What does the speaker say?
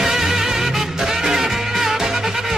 (no speech)